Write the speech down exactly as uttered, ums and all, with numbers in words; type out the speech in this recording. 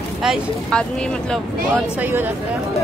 आदमी मतलब बहुत सही हो जाता है।